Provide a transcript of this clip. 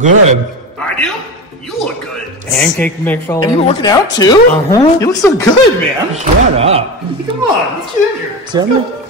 Good. I do? You look good. Pancake mix all Have you been working out too? Uh-huh. You look so good, man. Shut up. Come on, let's get in here. Tell me.